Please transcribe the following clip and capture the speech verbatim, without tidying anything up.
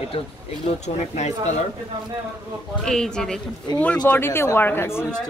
এটা এগুলো হচ্ছে অনেক নাইস কালার। এই যে দেখুন, ফুল বডিতে ওয়ার্ক আছে।